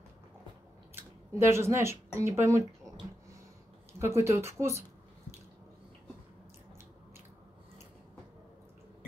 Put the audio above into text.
Даже, знаешь, не пойму какой-то вот вкус.